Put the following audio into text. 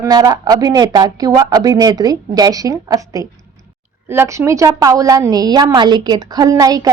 करणारा अभिनेता किंवा अभिनेत्री डॅशिंग असते. लक्ष्मीच्या पावलांनी या मालिकेत खलनायिका.